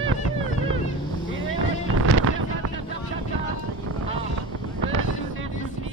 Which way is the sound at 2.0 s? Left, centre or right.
Right.